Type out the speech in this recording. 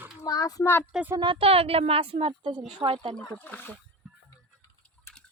মাছ মারতেছে না তো, এগুলা মাছ মারতেছে না, শয়তানি করতেছে।